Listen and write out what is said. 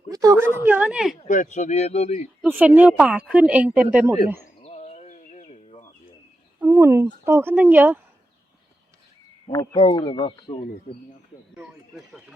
อุ๊ยโตขึ้นตั้งเยอะเนี่ย Un pezzo di quello lì. ดู fennel ป่าขึ้นเองเต็มไปหมดเลย องุ่นโตขึ้นตั้งเยอะ Ma ho paura da solo che mi.